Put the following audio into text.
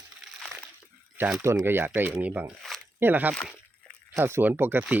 อาจารย์ต้นก็อยากได้อย่างนี้บ้าง นี่แหละครับ ถ้าสวนปกติ